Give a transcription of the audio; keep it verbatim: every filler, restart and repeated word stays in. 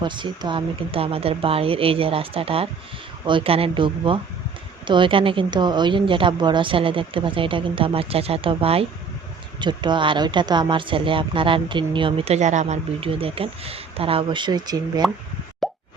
পড়ছি। তো আমি কিন্তু আমাদের বাড়ির এই যে রাস্তাটার ওইখানে ঢুকবো। তো ওইখানে কিন্তু ওই জন্য যেটা বড় ছেলে দেখতে পাচ্ছেন, এটা কিন্তু আমার চাচাতো ভাই ছোট্ট, আর ওইটা তো আমার ছেলে। আপনারা নিয়মিত যারা আমার ভিডিও দেখেন তারা অবশ্যই চিনবেন।